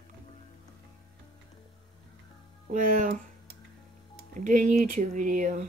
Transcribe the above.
Well, I'm doing a YouTube video,